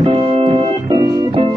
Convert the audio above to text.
(no speech)